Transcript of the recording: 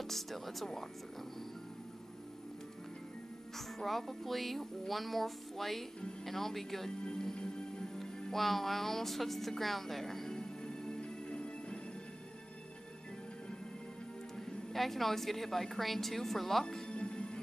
But still, it's a walkthrough. Probably one more flight and I'll be good. Wow, I almost touched the ground there. Yeah, I can always get hit by a crane too for luck.